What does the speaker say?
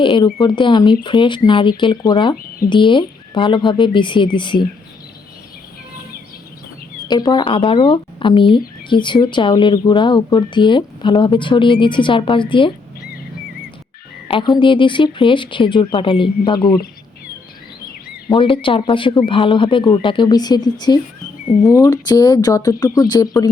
এর উপর দিয়ে আমি ফ্রেশ নারিকেল কোড়া দিয়ে ভালোভাবে বিছিয়ে দিছি। এরপর আবারও আমি কিছু চাউলের গুঁড়া উপর দিয়ে ভালোভাবে ছড়িয়ে দিচ্ছি চারপাশ দিয়ে। এখন দিয়ে দিচ্ছি ফ্রেশ খেজুর পাটালি বা গুড়। মোল্ডের চারপাশে খুব ভালোভাবে গুড়টাকেও বিছিয়ে দিচ্ছি। গুড় যে যতটুকু যে